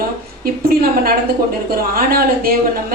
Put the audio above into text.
இப்படி நம்ம நடந்து கொண்டிருக்கிறோம். ஆனாலும் தேவன் நம்ம